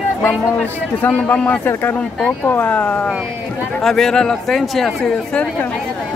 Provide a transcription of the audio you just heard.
Quizás nos vamos a acercar un poco a ver a la Tenchi así de cerca.